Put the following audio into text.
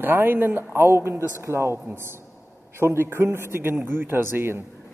Reinen Augen des Glaubens schon die künftigen Güter sehen.